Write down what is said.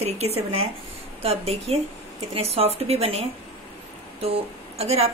तरीके से बनाया। तो आप देखिए कितने सॉफ्ट भी बने हैं। तो अगर आप